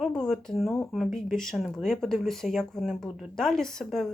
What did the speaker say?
Пробувати, ну, мабуть, більше не буду. Я подивлюся, як вони будуть далі себе.